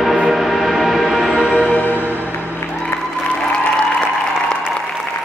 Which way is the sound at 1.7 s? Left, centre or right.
Left.